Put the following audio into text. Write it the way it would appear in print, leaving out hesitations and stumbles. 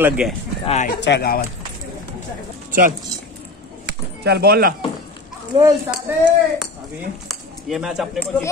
लग गया. आईच्या गावात. चल चल, बॉल ला. अभी ये मैच अपने को.